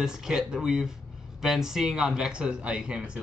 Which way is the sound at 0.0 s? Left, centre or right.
Centre.